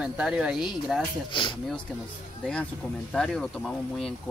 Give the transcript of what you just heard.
Comentario ahí, gracias por los amigos que nos dejan su comentario, lo tomamos muy en cuenta.